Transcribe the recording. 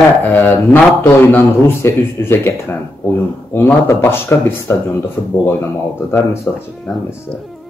NATO ilə Rusiya üz-üzə gətirən oyun. Onlar da başqa bir stadionda futbol oynamalıdırlar. Misal çəkirəm sizə.